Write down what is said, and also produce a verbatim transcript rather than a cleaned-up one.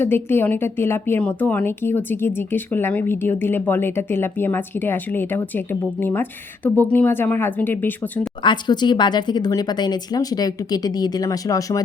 দেখতে অনেকটা তেলাপিয়ার মতো। অনেকেই হচ্ছে গিয়ে জিজ্ঞেস করলে আমি ভিডিও দিলে বলে এটা তেলাপিয়া মাছ কিটে, আসলে এটা হচ্ছে একটা বগনি মাছ। তো বগনি মাছ আমার হাজব্যান্ডের বেশ পছন্দ। আজকে হচ্ছে কি বাজার থেকে ধনে পাতা এনেছিলাম, সেটা একটু কেটে দিয়ে দিলাম। আসলে অসময়।